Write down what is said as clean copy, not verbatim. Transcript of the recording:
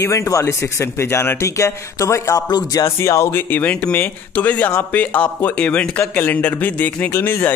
Event वाले section पे जाना, ठीक है। तो भाई आप लोग जैसे ही आओगे इवेंट में तो गाइस यहाँ पे आपको इवेंट का कैलेंडर भी देखने के लिए मिल जाएगा।